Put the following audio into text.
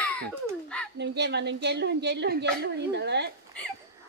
Nws nce mas nws nce luag nce luag nce luag li ntawd lawm.